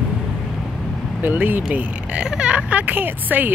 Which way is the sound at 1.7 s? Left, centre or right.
Centre.